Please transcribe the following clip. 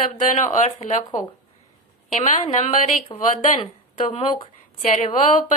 શબ્દનો અર્થ લખો. એમાં નંબર 1 વદન તો મુખ, જ્યારે વ ઉપર.